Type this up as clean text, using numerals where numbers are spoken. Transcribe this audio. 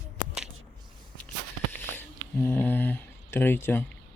Третя.